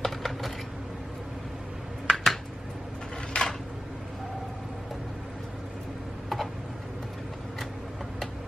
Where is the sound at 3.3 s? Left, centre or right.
Left.